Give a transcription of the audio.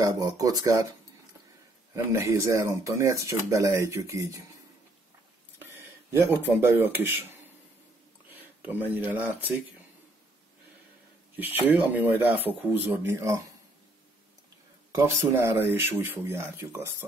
A kockát nem nehéz elrontani, egyszer csak beleejtjük így. Ugye ott van belül a kis, tudom, mennyire látszik, kis cső, ami majd rá fog húzódni a kapszulára, és úgy fogja átlyukasztani.